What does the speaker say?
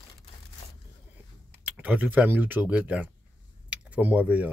Talk to you fam YouTube. Get there for more videos.